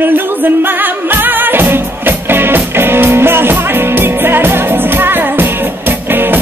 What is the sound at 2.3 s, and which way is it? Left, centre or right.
Music, right.